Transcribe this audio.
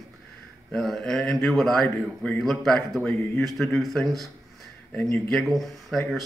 And do what I do, where you look back at the way you used to do things and you giggle at yourself.